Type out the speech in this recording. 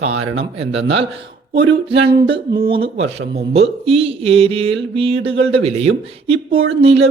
കാരണം എന്തെന്നാൽ ഒരു 2-3 വർഷം മുമ്പ് ഈ ഏരിയയിൽ വീടുകളുടെ വിലയും ഇപ്പോൾ.